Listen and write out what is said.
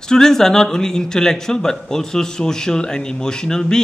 Students are not only intellectual but also social and emotional beings.